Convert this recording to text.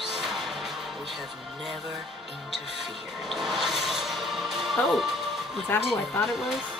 We have never interfered. Oh, is that who I thought it was?